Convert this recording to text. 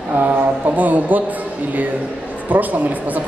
По-моему, год или в прошлом, или в позапрошлом.